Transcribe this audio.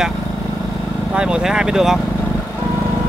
Đây mọi người thấy hai bên đường không?